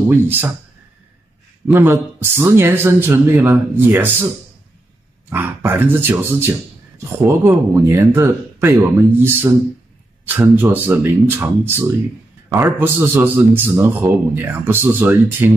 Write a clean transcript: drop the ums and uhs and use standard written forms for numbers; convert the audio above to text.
以上。那么10年生存率呢，也是99%。活过5年的被我们医生称作是临床治愈，而不是说是你只能活5年，不是说一听。